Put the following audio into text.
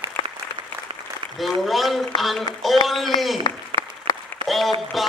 The one and only Ọba.